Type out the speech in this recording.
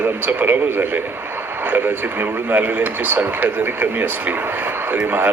आमचा पराभव झाले. कदाचित निवडून आलेल्यांची संख्या जरी कमी असली तरी.